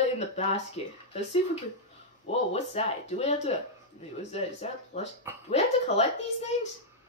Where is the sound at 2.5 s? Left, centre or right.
Left.